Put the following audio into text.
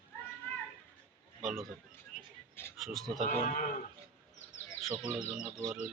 ভালো থাকুন, সুস্থ থাকুন, সকলের জন্য দোয়া রইল।